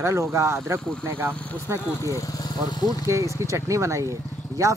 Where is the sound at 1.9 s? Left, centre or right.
Left.